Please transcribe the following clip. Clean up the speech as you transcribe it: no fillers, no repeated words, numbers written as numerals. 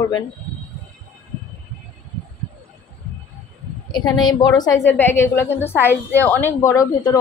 করবেন। এখানে বড় সাইজের ব্যাগ, এগুলো কিন্তু সাইজে অনেক বড়, ভেতরে।